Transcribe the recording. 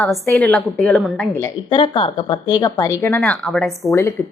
അവസ്ഥയിലുള്ള കുട്ടികളുമുണ്ടെങ്കിൽ ഇത്തരക്കാർക്ക് പ്രത്യേക പരിഗണന അവിടെ സ്കൂളിൽ.